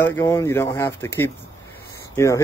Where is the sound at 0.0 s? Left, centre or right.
Centre.